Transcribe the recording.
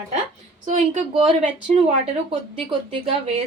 So ఇంకా గోరువెచ్చని water కొద్ది కొద్దిగా.